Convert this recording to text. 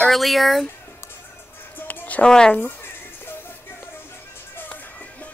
Earlier. Chilling.